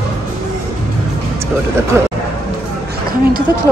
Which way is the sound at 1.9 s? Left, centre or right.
Centre.